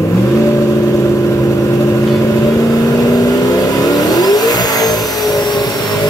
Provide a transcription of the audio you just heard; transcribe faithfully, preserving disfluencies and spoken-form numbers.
(no speech)